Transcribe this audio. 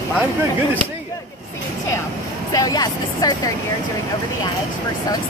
I'm good. Good to see you. Good to see you too. So yes, this is our third year doing Over the Edge. We're so excited.